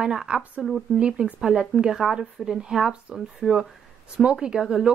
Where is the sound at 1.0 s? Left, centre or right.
Centre.